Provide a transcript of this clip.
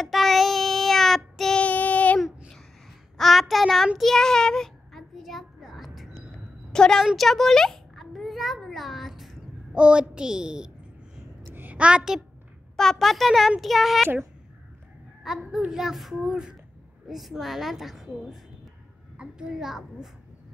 बताएं, आपका नाम क्या है? थोड़ा ऊंचा बोले। ओती। आपके पापा का नाम क्या है? चलो। अब्दुल गफूर, उस्माना गफूर, अब्दुल।